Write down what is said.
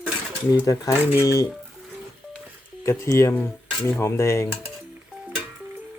มีตะไคร้มี กระเทียมมีหอมแดง